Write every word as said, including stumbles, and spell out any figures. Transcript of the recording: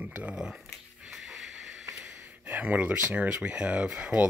uh, and what other scenarios we have? Well,